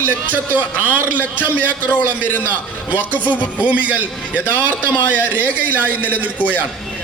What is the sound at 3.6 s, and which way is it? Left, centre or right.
A man's voice, right.